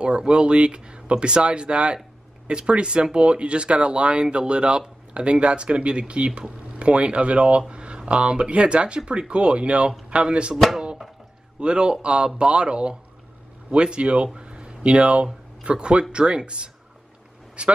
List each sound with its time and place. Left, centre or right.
0.0 s speech: right
11.6 s speech: right